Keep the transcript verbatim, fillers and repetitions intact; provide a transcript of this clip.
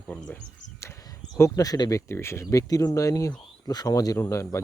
করবে, হোক না সেটা ব্যক্তি বিশেষ। ব্যক্তির উন্নয়নই হলো সমাজের উন্নয়ন বা।